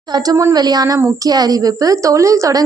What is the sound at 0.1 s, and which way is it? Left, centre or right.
A woman's voice, right.